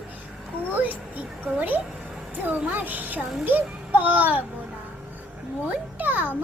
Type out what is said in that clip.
কুস্তি করে তোমার সঙ্গে পারবো না, মনটা।